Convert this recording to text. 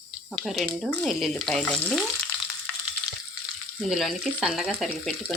ఒక 2 వెల్లుల్లిపాయలండి. ఇందులోనికి సన్నగా తరిగి పెట్టుకున్న.